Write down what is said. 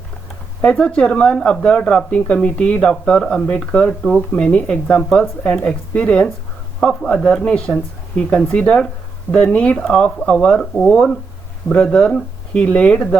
As a chairman of the drafting committee, Dr. Ambedkar took many examples and experience of other nations. He considered the need of our own brethren. He laid the